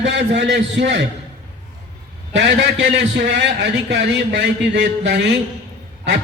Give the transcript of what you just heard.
झाल्याशिवाय, कायदा केल्याशिवाय अधिकारी माहिती देत नाही.